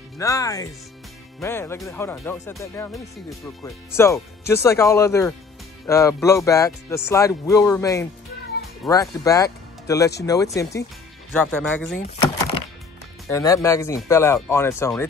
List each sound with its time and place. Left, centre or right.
0.2 s speech: centre
13.3 s speech: centre